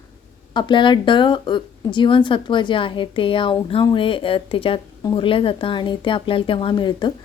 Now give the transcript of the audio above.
आपल्याला ड जीवनसत्व जे आहे ते या उन्हामुळे त्याच्यात मुरलं जातं आणि ते आपल्याला तेव्हा मिळतं.